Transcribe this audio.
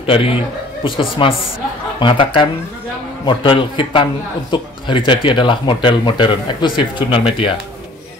Dari Puskesmas mengatakan model khitan untuk hari jadi adalah model modern. Eksklusif Jurnal Media.